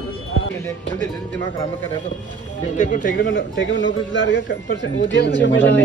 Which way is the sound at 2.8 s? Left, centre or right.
Left.